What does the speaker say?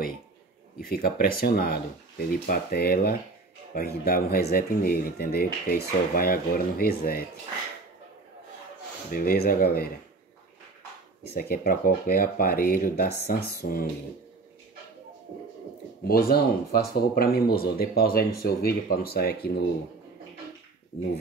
E fica pressionado pra ele ir pra tela, pra gente dar um reset nele, entendeu? Porque aí só vai agora no reset. Beleza, galera? Isso aqui é para qualquer aparelho da Samsung. Mozão, faça favor para mim, mozão. Dê pausa aí no seu vídeo para não sair aqui no